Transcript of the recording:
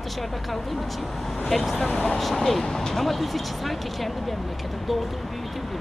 Dışarıda kaldığım için Elbistan alışık değil. Ama Düziçi sanki kendi memleketim, doğduğum, büyüdüğüm bir